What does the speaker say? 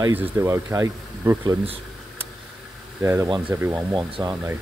Lasers do okay. Brooklands, they're the ones everyone wants, aren't they?